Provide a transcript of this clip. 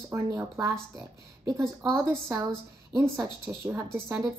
Or neoplastic, because all the cells in such tissue have descended.